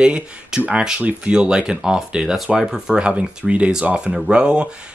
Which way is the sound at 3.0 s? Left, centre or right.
Right.